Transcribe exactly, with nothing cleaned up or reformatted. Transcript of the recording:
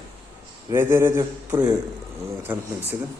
R D R D Pro'yu e, tanıtmak istedim.